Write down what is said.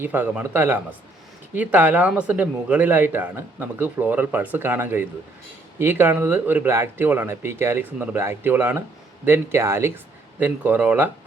ഈ ഭാഗമാണ് തലാമസ്. ഈ തലാമസിൻ്റെ മുകളിലായിട്ടാണ് നമുക്ക് ഫ്ലോറൽ പാർട്സ് കാണാൻ കഴിയുന്നത്. ഈ കാണുന്നത് ഒരു ബ്രാക്റ്റിയോളാണ്, എപ്പികാലിക്സ് എന്ന് പറഞ്ഞ ബ്രാക്റ്റിയോളാണ്. Then calyx, then corolla.